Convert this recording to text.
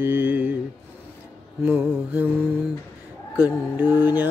മോഹം കൊണ്ടു.